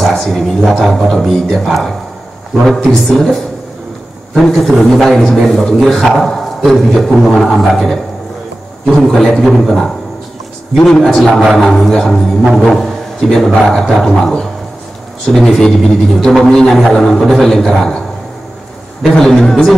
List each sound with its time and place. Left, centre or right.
0.1 s a man's voice: centre
4.4 s a man's voice: centre
19.1 s a man's voice: centre